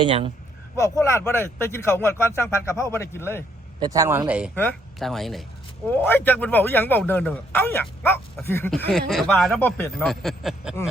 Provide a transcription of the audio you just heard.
เป็นหยัง บอกโคราชบ่ได้ไปกินข้าวงวดก่อนสั่งผัดกะเพราบ่ได้กินเลย ไปสร้างวางไหน ฮะ สร้างวางไหน โอ้ยจักเป็นบอกอหยังบอกเดินเด้อเอาหยังเนาะ ว่านะบ่เป็นเนาะ